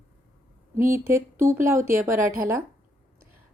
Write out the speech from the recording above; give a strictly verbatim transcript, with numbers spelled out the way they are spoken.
मी इथे तूप लावते आहे पराठ्याला.